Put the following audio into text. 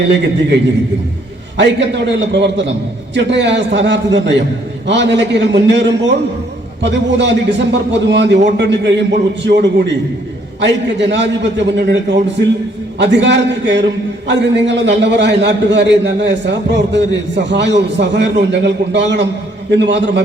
എത്തിക്കഴിഞ്ഞിരിക്കുന്നു. ഐക്യത്തോടെയുള്ള പ്രവർത്തനം, ചിട്ടയായ സ്ഥാനാർത്ഥി നിർണയം, ആ നിലയ്ക്ക് ഞങ്ങൾ മുന്നേറുമ്പോൾ 13-ാം തീയതി, ഡിസംബർ 13-ാം തീയതി വോട്ടെണ്ണി കഴിയുമ്പോൾ ഉച്ചയോടുകൂടി ഐക്യ ജനാധിപത്യ മുന്നണിയുടെ കൗൺസിൽ അധികാരത്തിൽ കയറും. അതിന് നിങ്ങൾ നല്ലവരായ നാട്ടുകാരെ, നല്ല സഹപ്രവർത്തകരെ സഹായവും സഹകരണവും ഞങ്ങൾക്കുണ്ടാകണം എന്ന് മാത്രം.